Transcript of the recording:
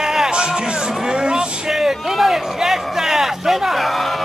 35. Trzymaj! Jeszcze! Trzymaj!